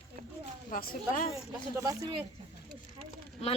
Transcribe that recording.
ବାସୁଟା। বাসুটা বাসিবে।